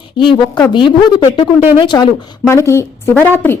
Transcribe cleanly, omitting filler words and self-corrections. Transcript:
ఈ ఒక్క విభూది పెట్టుకుంటేనే చాలు, మనకి శివరాత్రి.